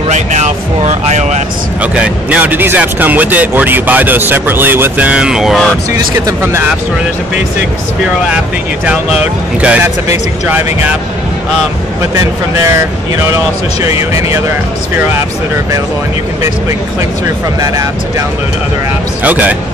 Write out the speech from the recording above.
Right now for iOS. Okay. Now, do these apps come with it, or do you buy those separately with them, or? So you just get them from the App Store. There's a basic Sphero app that you download. Okay. That's a basic driving app. But then from there, you know, it'll also show you any other Sphero apps that are available, and you can basically click through from that app to download other apps. Okay.